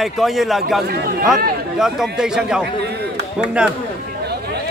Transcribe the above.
Coi như là gần hết cho công ty xăng dầu Phương Nam.